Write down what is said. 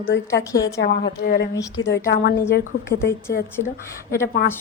দইটা খেয়েছে আমার হাতে, এবারে মিষ্টি দইটা আমার নিজের খুব খেতে ইচ্ছে যাচ্ছিলো। এটা 500।